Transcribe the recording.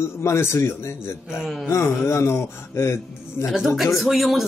真似するよね、絶対。うん、なんかどっかにそういうもの。